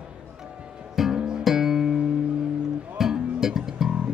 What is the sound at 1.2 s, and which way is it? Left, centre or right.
Music, centre.